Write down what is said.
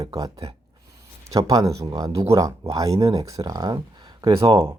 것 같아. 접하는 순간 누구랑? y는 x랑. 그래서.